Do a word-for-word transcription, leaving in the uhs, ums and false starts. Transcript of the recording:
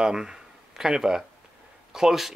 Um, kind of a close